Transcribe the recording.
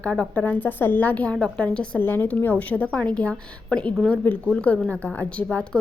डॉक्टरांचा सल्ला घ्या, डॉक्टरांच्या सल्ल्याने तुम्ही औषधं पाणी घ्या, पण इग्नोर बिलकुल करू नका, अजिबात करू.